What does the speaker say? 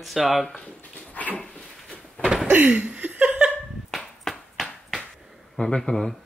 Zak. Maar lekker dan.